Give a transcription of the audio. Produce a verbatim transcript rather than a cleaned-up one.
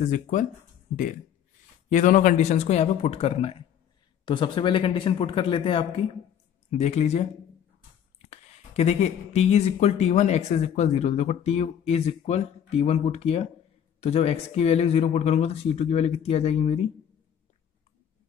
Is equal del. ये दोनों conditions को यहाँ पे पुट करना है। तो सबसे पहले कंडीशन पुट कर लेते हैं आपकी, देख लीजिए कि देखिए t is equal T one, x is equal zero। देखो t is equal T one put किया तो जब x की value zero put करूँगा तो सी टू की वैल्यू कितनी आ जाएगी मेरी?